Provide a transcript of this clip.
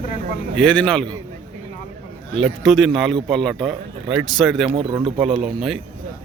ఏది నాలుగు? లెఫ్ట్ది నాలుగు పళ్ళట, రైట్ సైడ్ది ఏమో రెండు పళ్ళలో ఉన్నాయి.